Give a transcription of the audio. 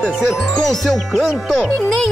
Com seu canto. E nem